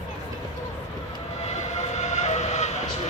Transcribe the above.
(no speech)